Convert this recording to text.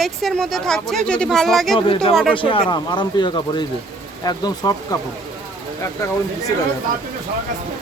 এর মধ্যে থাকছে, যদি ভালো লাগে দ্রুত অর্ডার করবেন। আরাম আরাম প্রিয় কাপড়, এই যে একদম সফট কাপড়, একটা কাপড় পিছিয়ে।